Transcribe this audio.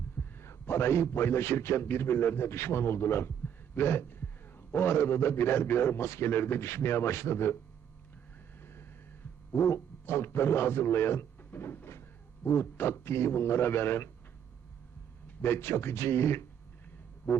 Parayı paylaşırken birbirlerine düşman oldular ve o arada da birer birer maskeleri de düşmeye başladı. Bu bankları hazırlayan, bu taktiği bunlara veren ve Çakıcı'yı bu